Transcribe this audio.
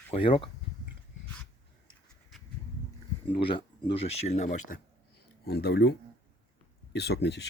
Огірок. Дуже, дуже щільна, бачите. Вон давлю, і сок не тече.